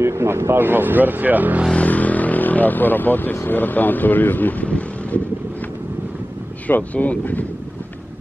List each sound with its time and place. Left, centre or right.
0.0 s speech: right
1.8 s vehicle: left
3.3 s speech: left
6.7 s speech: left